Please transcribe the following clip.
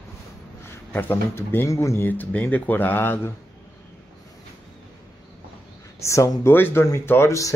Apartamento bem bonito, bem decorado. São dois dormitórios.